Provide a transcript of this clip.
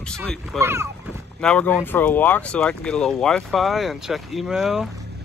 Sleep, but now we're going for a walk so I can get a little Wi-Fi and check email.